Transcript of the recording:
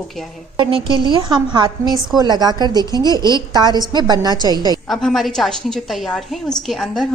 गया है। करने के लिए हम हाथ में इसको लगाकर देखेंगे, एक तार इसमें बनना चाहिए। अब हमारी चाशनी जो तैयार है उसके अंदर।